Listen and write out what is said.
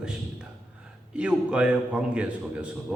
것입니다. 이웃과의 관계 속에서도.